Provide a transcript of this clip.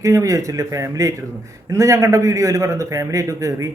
ഞാൻ വിചാരിച്ചില്ല ഫാമിലി ആയിട്ടിരുന്നു. ഇന്ന് ഞാൻ കണ്ട വീഡിയോയിൽ പറയുന്നത് ഫാമിലി ആയിട്ട് കയറി.